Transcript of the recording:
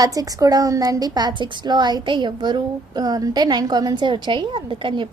Part 6 కూడా ఉందండి. Part 6లో అయితే ఎవ్వరు అంటే 9 కామెంట్సే వచ్చాయి, అందుకని చెప్పి.